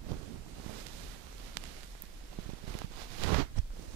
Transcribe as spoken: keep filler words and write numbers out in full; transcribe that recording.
(no speech)